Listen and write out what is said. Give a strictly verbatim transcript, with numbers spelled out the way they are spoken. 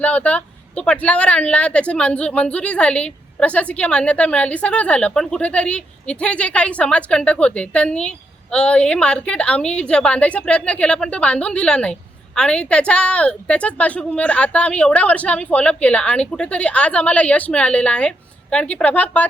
होता तो पटलावर आणला, त्याची मंजू मंजुरी झाली, प्रशासकीय मान्यता मिळाली, सगळं झालं. पण कुठेतरी इथे जे काही समाजकंटक होते त्यांनी अ, हे मार्केट आम्ही जे बांधायचा प्रयत्न केला पण ते बांधून दिला नाही. आणि त्याच्या त्याच्याच पार्श्वभूमीवर आता आम्ही एवढ्या वर्ष आम्ही फॉलोअप केला आणि कुठेतरी आज आम्हाला यश मिळालेलं आहे, कारण की प्रभाग पाच.